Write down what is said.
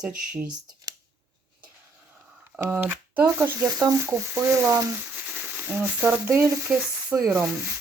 Також я там купила сардельки з сиром.